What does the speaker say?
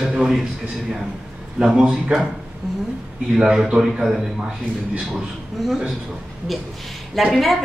Categorías que serían la música y la retórica de la imagen y el discurso. Eso es todo. Bien. La primera